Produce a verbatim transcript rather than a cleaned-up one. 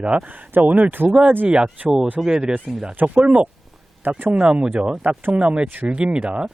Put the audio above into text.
자, 오늘 두 가지 약초 소개해 드렸습니다. 접골목, 딱총나무죠. 딱총나무의 줄기입니다.